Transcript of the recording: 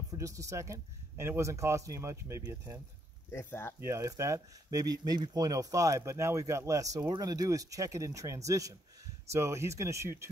For just a second, and it wasn't costing you much, maybe a tenth. If that. Yeah, if that. Maybe 0.05, but now we've got less. So what we're going to do is check it in transition. So he's going to shoot two.